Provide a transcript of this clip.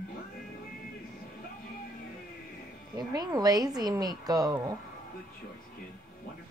You're being lazy, Miko. Good choice, kid. Wonderful.